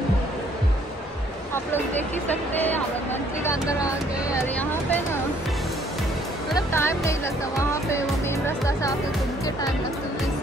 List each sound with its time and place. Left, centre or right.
2.2 s speech: centre
6.5 s speech: centre